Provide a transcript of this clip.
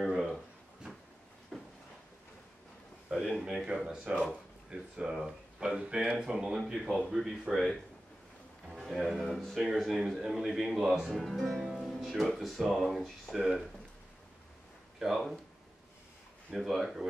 I didn't make up myself. It's by this band from Olympia called Ruby Frey, and the singer's name is Emily Beanblossom. She wrote this song and she said, Calvin, Nivlak, or